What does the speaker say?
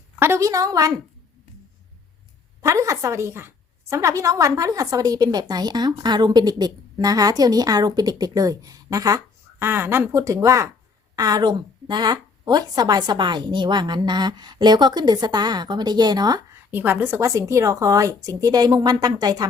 มาดูพี่น้องวันพฤหัสบดีค่ะสำหรับพี่น้องวันพฤหัสบดีเป็นแบบไหนอ้าวอารมณ์เป็นเด็กๆนะคะ เที่ยวนี้อารมณ์เป็นเด็กๆเลยนะคะ นั่นพูดถึงว่าอารมณ์นะคะโอ๊ยสบายสบายนี่ว่างั้นนะแล้วก็ขึ้น The Star ก็ไม่ได้แย่เนาะมีความรู้สึกว่าสิ่งที่รอคอย สิ่งที่ได้มุ่งมั่นตั้งใจทำ